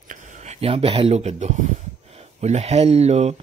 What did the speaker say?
यहाँ पे हेलो कर दो, बोलो हेलो।